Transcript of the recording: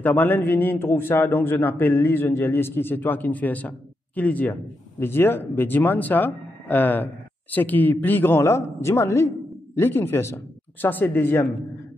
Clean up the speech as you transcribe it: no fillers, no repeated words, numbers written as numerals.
Letan bann la inn vini, inn trouv sa, donk zot inn apel li, zot inn dir li, "Eski se twa ki'nn fer sa?" Ki li dir? Li dir, "Be dimann sa, seki pli gran la, dimann li, li ki'nn fer sa." Sa se deziem.